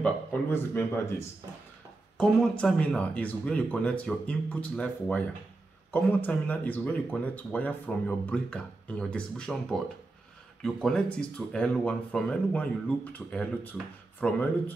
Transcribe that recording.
Always remember this. Common terminal is where you connect your input live wire. Common terminal is where you connect wire from your breaker in your distribution board. You connect it to L1. From L1 you loop to L2. From L2